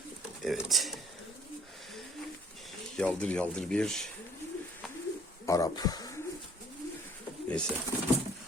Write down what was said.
Evet. Yaldır yaldır bir Arap. Neyse.